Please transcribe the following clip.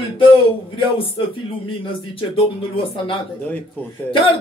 Tău vreau să fii lumină, zice Domnul Osanale. Chiar.